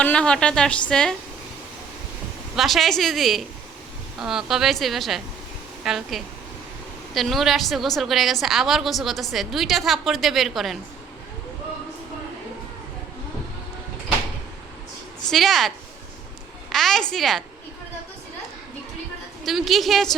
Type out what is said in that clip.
কন্যা হঠাৎ আসছে বাসায়। এসে দিদি, ও কবে এসে বাসায়? কালকে। তো নূর আসছে, গোসল করে গেছে, আবার গোসল করতেছে। দুইটা থাপ্পড় দিয়ে বের করেন। সিরাত, আয় সিরাত, তুমি কি খেয়েছো?